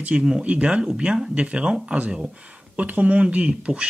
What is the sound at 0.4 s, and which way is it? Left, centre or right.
Speech, right.